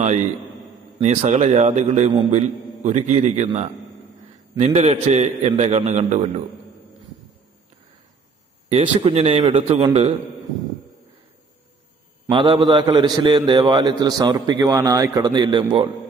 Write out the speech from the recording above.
നീ സകല ജാതികളുടെയും മുമ്പിൽ ഒരുക്കിയിരിക്കുന്ന നിന്റെ രക്ഷയെ എന്റെ കണ്ണ് കണ്ടുവല്ലോ. യേശു കുഞ്ഞിനെയും എടുത്തുകൊണ്ട് മാതാപിതാക്കൾ യെരൂശലേം ദേവാലയത്തിൽ സമർപ്പിക്കുവാനായി കടന്നു ചെല്ലുമ്പോൾ